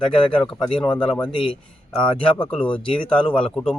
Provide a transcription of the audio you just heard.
దగ్గర దగ్గర ఒక 1500 మంది అధ్యాపకులు జీవితాలు, వాళ్ళ కుటుంబ.